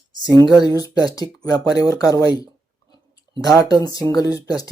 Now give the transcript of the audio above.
Single use plastic व्यापाऱ्यावर कारवाई. 10 ton single use plastic.